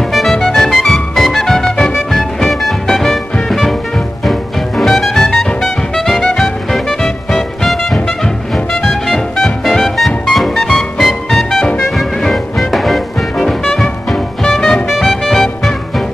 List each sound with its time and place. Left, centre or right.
0.1 s music: centre